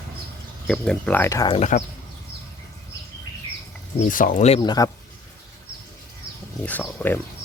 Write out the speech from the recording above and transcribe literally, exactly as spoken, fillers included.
เก็บเงินปลายทางนะครับ มีสองเล่มนะครับ มีสองเล่ม